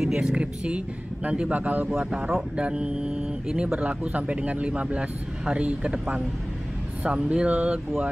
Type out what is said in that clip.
Deskripsi nanti bakal gua taruh, dan ini berlaku sampai dengan 15 hari ke depan. Sambil gua